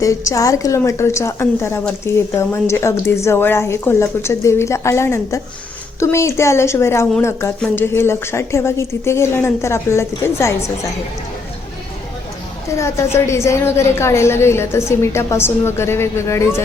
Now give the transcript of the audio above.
ते 4 किलोमीटरच्या अंतरावरती येतं, म्हणजे अगदी जवळ आहे. कोल्हापूरच्या देवीला आल्यानंतर तुम्ही इथे आल्याशिवाय राहू नका, म्हणजे हे लक्षात ठेवा की तिथे गेल्यानंतर आपल्याला तिथे जायचंच आहे. तर आता जर डिझाईन वगैरे काढायला गेलं तर सिमेंटापासून वगैरे वेगवेगळ्या डिझाईन.